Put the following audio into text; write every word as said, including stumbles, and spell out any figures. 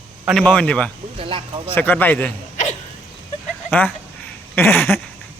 อันนี้บ่แม่นดิปะ มึงแต่รักเขามา สกอตไบรท์เด้ ฮะ